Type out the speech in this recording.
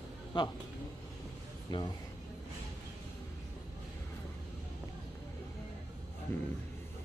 Oh. No.